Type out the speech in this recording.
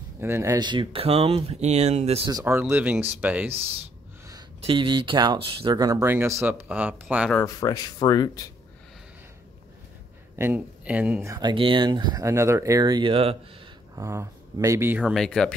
And then as you come in, this is our living space. TV, couch. They're going to bring us up a platter of fresh fruit. And again, another area, maybe her makeup.